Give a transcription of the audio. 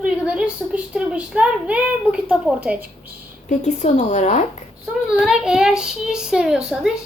Duyguları sıkıştırmışlar ve bu kitap ortaya çıkmış. Peki son olarak? Son olarak eğer şiir seviyorsanız